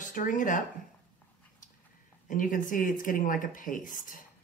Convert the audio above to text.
Stirring it up, and you can see it's getting like a paste.